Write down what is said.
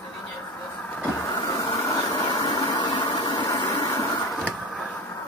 (no speech)